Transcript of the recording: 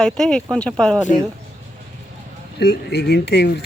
అయితే కొంచెం పర్వాలేదు. ఇంతే.